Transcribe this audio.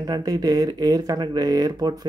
ఏంటంటే ఇటు air connect airport.